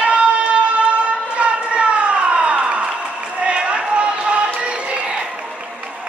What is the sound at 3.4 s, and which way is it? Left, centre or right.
Run, right.